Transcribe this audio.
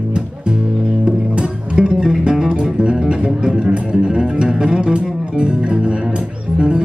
(no speech)